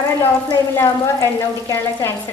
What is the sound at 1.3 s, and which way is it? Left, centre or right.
Speech, left.